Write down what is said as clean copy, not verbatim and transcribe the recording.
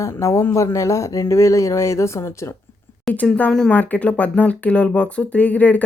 November నెల 2025 సంవత్సరం. ఈ చింతామణి మార్కెట్లో 14 కిలోల బాక్సు 3 గ్రేడ్.